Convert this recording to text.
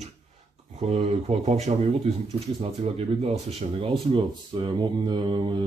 ქვაბში არ მივიღოთ ის ჭუჭყის ნაწილაკები და ასე შემდეგ. აუცილებლად.